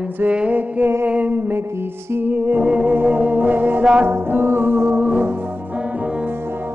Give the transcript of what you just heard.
Pensé que me quisieras tú.